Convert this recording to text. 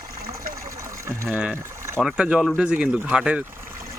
হ্যাঁ, অনেকটা জল উঠেছে কিন্তু ঘাটের।